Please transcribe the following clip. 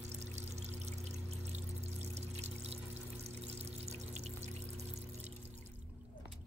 (no speech)